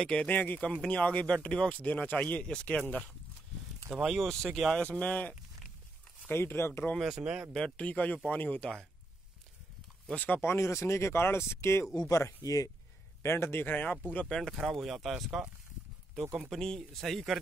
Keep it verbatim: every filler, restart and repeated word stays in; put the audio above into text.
कहते हैं कि कंपनी आगे बैटरी बॉक्स देना चाहिए इसके अंदर। तो भाइयों उससे क्या है, इसमें कई ट्रैक्टरों में इसमें बैटरी का जो पानी होता है उसका पानी रिसने के कारण इसके ऊपर ये पेंट देख रहे हैं आप, पूरा पेंट ख़राब हो जाता है इसका। तो कंपनी सही कर।